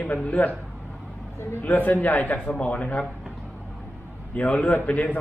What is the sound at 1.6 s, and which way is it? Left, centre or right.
A man's voice, left.